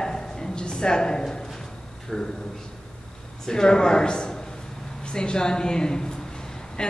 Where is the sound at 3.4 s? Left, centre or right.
Centre.